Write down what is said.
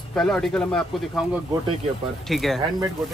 पहला आर्टिकल मैं आपको दिखाऊंगा गोटे के ऊपर। ठीक है। हैंडमेड गोटे।